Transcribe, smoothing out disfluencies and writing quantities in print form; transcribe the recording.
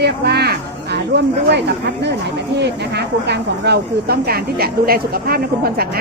รียกว่าร่วมด้วยกับ partner หลายประเทศนะคะ โครงการของเราคือต้องการที่จะดูแลสุขภาพนะคุณพรศักดิ์นะ